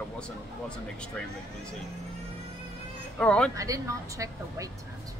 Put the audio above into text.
It wasn't extremely busy. All right. I did not check the wait times.